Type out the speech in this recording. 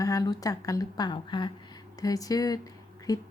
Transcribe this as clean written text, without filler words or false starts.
นะคะรู้จักกันหรือเปล่าคะ เธอชื่อคริส